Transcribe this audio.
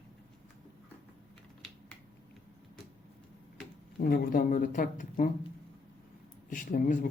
Bunu da buradan böyle taktık mı işlemimiz bu.